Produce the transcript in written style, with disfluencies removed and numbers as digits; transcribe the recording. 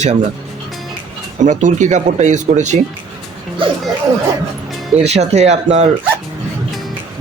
আমরা আমরা তুর্কি কাপড়টা ইউজ করেছি। এর সাথে আপনার।